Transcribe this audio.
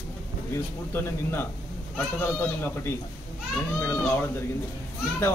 వీరి స్ఫూర్తితోనే నిన్న పట్టుదలతో నిన్న ఒకటి బ్రాంజ్ మెడల్ రావడం జరిగింది. మిగతా.